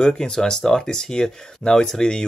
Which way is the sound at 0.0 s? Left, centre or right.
Centre.